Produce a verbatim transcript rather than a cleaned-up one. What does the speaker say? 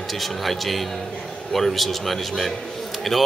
Sanitation, hygiene, water resource management, and all.